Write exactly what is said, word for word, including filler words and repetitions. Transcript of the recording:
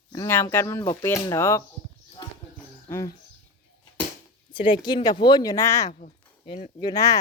มันงามกันมันบ่เป็นดอก อืม สิได้กินกับพูนอยู่หน้าพู้นอยู่อยู่หน้า